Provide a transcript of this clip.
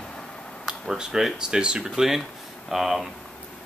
Works great, stays super clean.